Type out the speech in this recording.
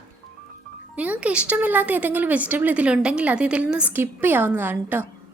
നിങ്ങൾക്ക് ഇഷ്ടമില്ലാത്ത ഏതെങ്കിലും വെജിറ്റബിൾ ഇതിലുണ്ടെങ്കിൽ അത് ഇതിൽ നിന്ന് സ്കിപ്പ് ചെയ്യാവുന്നതാണ് കേട്ടോ.